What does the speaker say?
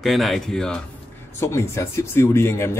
Cây này thì shop mình sẽ ship COD anh em nhé.